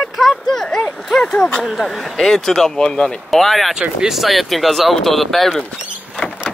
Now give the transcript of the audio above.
Kettő, 1, te tudod mondani. Én tudom mondani. Várjál csak, visszajöttünk az autóhoz, beülünk.